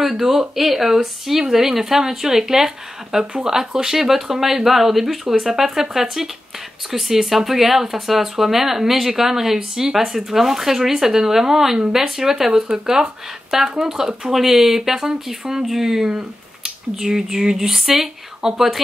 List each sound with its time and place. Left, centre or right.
0.0 s speech: centre